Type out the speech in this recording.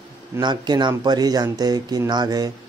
नाग के नाम पर ही जानते हैं कि नाग है।